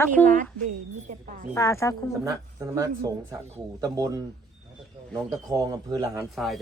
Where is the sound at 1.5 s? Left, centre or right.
Centre.